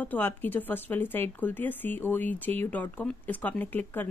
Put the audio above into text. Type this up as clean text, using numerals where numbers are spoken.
तो आपकी जो फर्स्ट वाली साइट खुलती है coeju.com, इसको आपने क्लिक करना।